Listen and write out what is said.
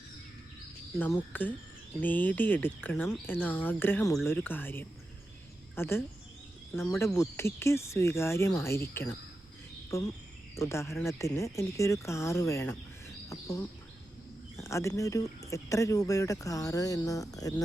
നമുക്ക് നേടിയെടുക്കണം എന്നാഗ്രഹമുള്ളൊരു കാര്യം അത് നമ്മുടെ ബുദ്ധിക്ക് സ്വീകാര്യമായിരിക്കണം. ഇപ്പം ഉദാഹരണത്തിന് എനിക്കൊരു കാറ് വേണം. അപ്പം അതിനൊരു എത്ര രൂപയുടെ കാറ് എന്ന.